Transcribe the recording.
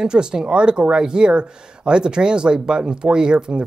Interesting article right here. I'll hit the translate button for you here from the